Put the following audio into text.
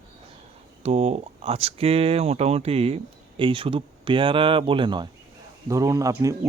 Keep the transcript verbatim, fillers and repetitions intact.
তো আজকে মোটামুটি এই শুধু পেয়ারা বলে নয়, ধরুন আপনি।